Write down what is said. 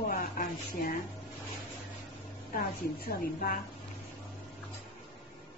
过耳前到颈侧淋巴。